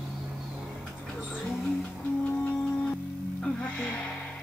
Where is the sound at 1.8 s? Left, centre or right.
Left.